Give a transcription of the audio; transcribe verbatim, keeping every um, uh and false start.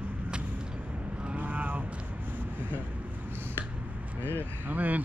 Wow. Made it. I'm in.